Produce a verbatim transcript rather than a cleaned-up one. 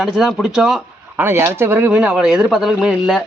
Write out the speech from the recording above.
நினச்சி தான் பிடிச்சோம். ஆனால் இறைச்ச பிறகு மீன் அவ்வளோ எதிர்பார்த்த அளவுக்கு மீன் இல்லை.